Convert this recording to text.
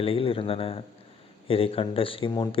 நிலையில் இருந்தன. இதைக் கண்ட சீமோன்.